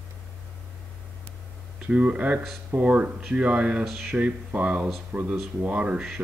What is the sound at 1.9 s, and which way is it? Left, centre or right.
Speech, right.